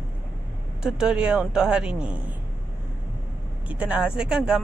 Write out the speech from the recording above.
Tutorial untuk hari ni, kita nak hasilkan gambar.